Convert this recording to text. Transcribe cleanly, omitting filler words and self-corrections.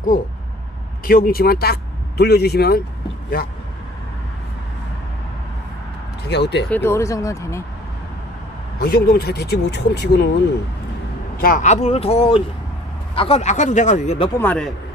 기어 뭉치만 딱 돌려주시면, 야, 자기야 어때? 그래도 어느 정도는 되네. 아, 이 정도면 잘 됐지 뭐, 처음 치고는. 자, 압을 더, 아까도 내가 몇 번 말해.